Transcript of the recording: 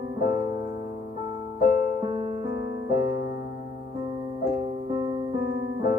(no speech)